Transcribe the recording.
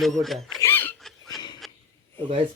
লোগোটা। তো গাইস।